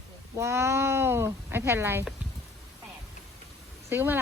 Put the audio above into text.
ว้าว iPad อะไร ซื้อเมื่อไหร่